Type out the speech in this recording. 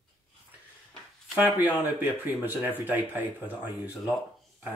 Fabriano Via Prima is an everyday paper that I use a lot.